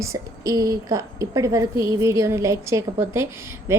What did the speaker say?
ఇక ఇప్పటి వరకు ఈ వీడియోని లైక్ చేయకపోతే.